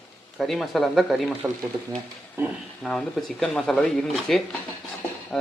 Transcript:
கறி மசாலா இருந்தால் கறி மசாலா போட்டுக்குங்க. நான் வந்து இப்போ சிக்கன் மசாலா தான் இருந்துச்சு.